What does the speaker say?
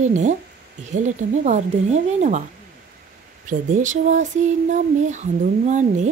ඉහළටම වර්ධනය වෙනවා. ප්‍රදේශවාසීන් නම් මෙය හඳුන්වන්නේ.